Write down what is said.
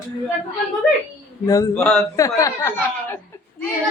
બસ.